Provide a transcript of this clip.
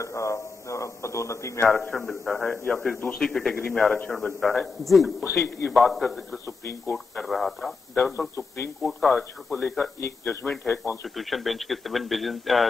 पदोन्नति में आरक्षण मिलता है या फिर दूसरी कैटेगरी में आरक्षण मिलता है जी, उसी की बात का जिक्र सुप्रीम कोर्ट कर रहा था। दरअसल सुप्रीम कोर्ट का आरक्षण को लेकर एक जजमेंट है कॉन्स्टिट्यूशन बेंच के 7